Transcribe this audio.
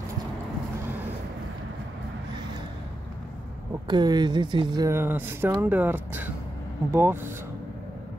Okay, this is a standard Bosch.